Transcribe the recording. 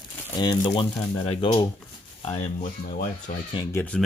And the one time that I go, I am with my wife, so I can't get as many.